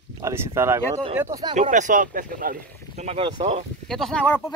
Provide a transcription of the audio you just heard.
Ali sentado agora. Eu tô agora. Tem o pessoal pescando ali. Estamos agora só. Eu tô sendo agora.